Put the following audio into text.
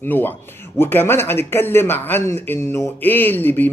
نوع. وكمان هنتكلم عن انه إيه اللي.